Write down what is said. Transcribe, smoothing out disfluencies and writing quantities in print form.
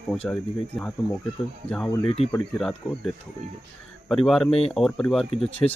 पहुंचा दी गई थी। जहां पर मौके पर जहां वो लेटी पड़ी थी रात को डेथ हो गई है। परिवार में और परिवार के जो 6।